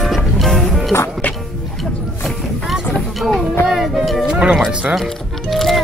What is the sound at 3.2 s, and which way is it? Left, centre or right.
Speech, centre.